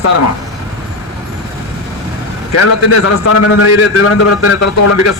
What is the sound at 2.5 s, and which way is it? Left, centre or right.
A man's voice, left.